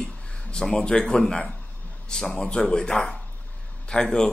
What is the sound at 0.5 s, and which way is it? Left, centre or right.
A man's voice, centre.